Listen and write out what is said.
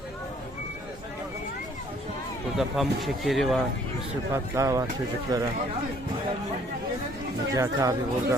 Burada pamuk şekeri var, mısır patlağı var çocuklara. Necati abi burada.